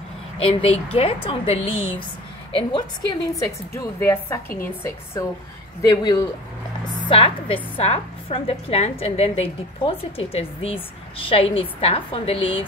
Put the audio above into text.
And they get on the leaves. And what scale insects do, they are sucking insects. So they will suck the sap from the plant and then they deposit it as these shiny stuff on the leaves.